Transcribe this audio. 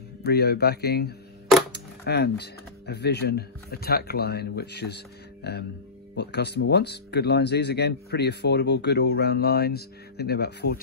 Rio backing, and a Vision attack line, which is what the customer wants. Good lines these, again, pretty affordable, good all-round lines. I think they're about